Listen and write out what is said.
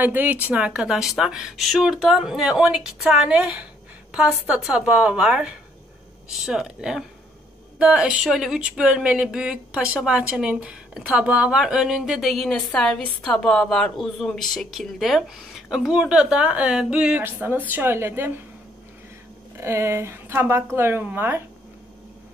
İçin arkadaşlar. Şurada 12 tane pasta tabağı var. Şöyle. Da şöyle 3 bölmeli büyük Paşabahçe'nin tabağı var. Önünde de yine servis tabağı var uzun bir şekilde. Burada da büyükseniz şöyle de tabaklarım var.